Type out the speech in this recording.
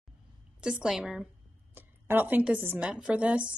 Disclaimer, I don't think this is meant for this.